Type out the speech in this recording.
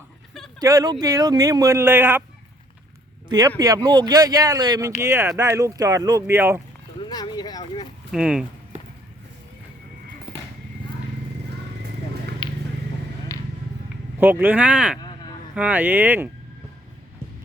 เจอลูกดีลูกนี้มึนเลยครับ เสียเปรียบลูกเยอะแยะเลยเมื่อกี้อะได้ลูกจอดลูกเดียว สมน้ำหน้าไม่มีใครเอาใช่ไหม อืม หกหรือห้า ห้าเอง